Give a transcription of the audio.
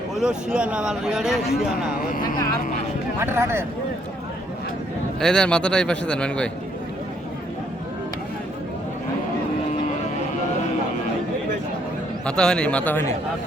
হলো শিয়ানা মালগাড়ে শিয়ানা। এই দেন মাথাটা এই পাশে দেন মানিক ভাই। মাথা হয়নি, মাথা হয়নি।